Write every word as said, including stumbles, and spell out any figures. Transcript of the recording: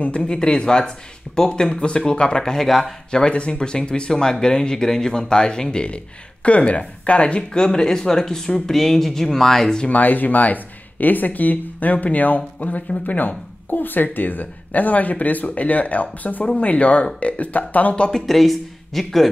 Com trinta e três watts, em pouco tempo que você colocar pra carregar, já vai ter cem por cento, isso é uma grande, grande vantagem dele. Câmera, cara, de câmera esse celular aqui surpreende demais, demais, demais. Esse aqui, na minha opinião, na minha opinião, com certeza, nessa faixa de preço, ele é, é, se não for o melhor, é, tá, tá no top três de câmera.